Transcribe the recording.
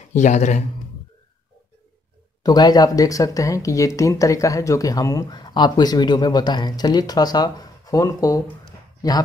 याद रहे। तो गाइज आप देख सकते हैं कि ये तीन तरीका है जो कि हम आपको इस वीडियो में बताए हैं। चलिए थोड़ा सा फ़ोन को यहाँ।